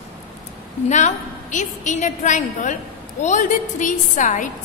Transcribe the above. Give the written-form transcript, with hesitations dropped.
Now, if in a triangle all the three sides